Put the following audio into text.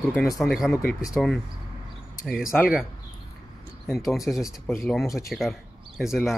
Creo que no están dejando que el pistón salga. Entonces, pues lo vamos a checar. Es de la